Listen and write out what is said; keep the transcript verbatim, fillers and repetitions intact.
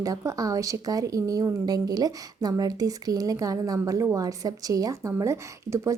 അപ്പോൾ ആവശ്യക്കാർ ഇനിയും ഉണ്ടെങ്കിൽ നമ്മളടുത്ത് ഈ സ്ക്രീനിൽ കാണുന്ന നമ്പറിൽ വാട്സപ്പ് ചെയ്യുക. നമ്മൾ ഇതുപോലെ.